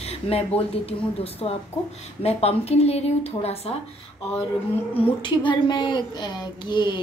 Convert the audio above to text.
मैं बोल देती हूँ दोस्तों आपको। मैं पम्पकिन ले रही हूँ थोड़ा सा, और मुट्ठी भर मैं ये।